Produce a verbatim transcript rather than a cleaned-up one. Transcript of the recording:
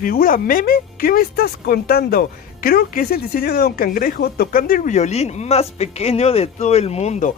¿Figura meme? ¿Qué me estás contando? Creo que es el diseño de Don Cangrejo tocando el violín más pequeño de todo el mundo.